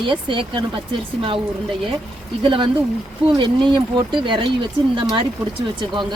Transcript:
சேர்க்கணும் பச்சரிசி மாவு உருண்டையை. இதில் வந்து உப்பும் வெண்ணையும் போட்டு விரவி வச்சு இந்த மாதிரி பிடிச்சி வச்சுக்கோங்க.